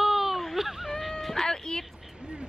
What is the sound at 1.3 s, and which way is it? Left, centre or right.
Speech, centre.